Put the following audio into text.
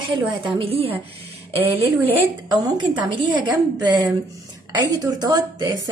حلوة هتعمليها للولاد، أو ممكن تعمليها جنب اي تورتات.